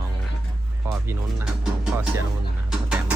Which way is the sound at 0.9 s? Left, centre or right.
Centre.